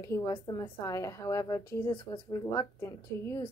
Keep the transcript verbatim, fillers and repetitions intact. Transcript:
He was the Messiah. However, Jesus was reluctant to use